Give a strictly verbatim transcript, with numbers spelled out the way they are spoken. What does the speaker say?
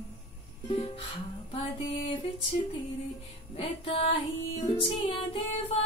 ख्वाबां दे विच तेरे मैं तां ही उच्चियां।